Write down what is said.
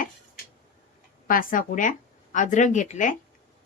5-6 कुड्या अद्रक घेतलंय.